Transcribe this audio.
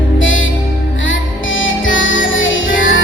అంటే చాలయ్యా.